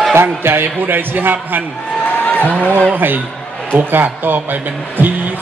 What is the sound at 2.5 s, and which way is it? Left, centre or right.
A man's voice, right.